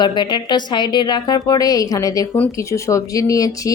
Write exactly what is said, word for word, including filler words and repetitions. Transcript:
ব্যাটারটা সাইডে রাখার পরে এখানে দেখুন কিছু সবজি নিয়েছি।